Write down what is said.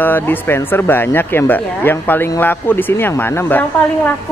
Dispenser banyak ya Mbak. Iya. Yang paling laku di sini yang mana Mbak? Yang paling laku